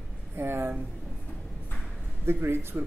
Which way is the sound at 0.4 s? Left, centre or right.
Right.